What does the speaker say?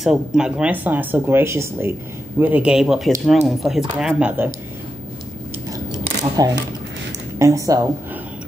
So my grandson so graciously really gave up his room for his grandmother. Okay. And so